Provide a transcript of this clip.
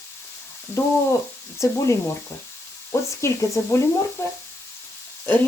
До цибулі й моркви. От скільки цибулі й моркви,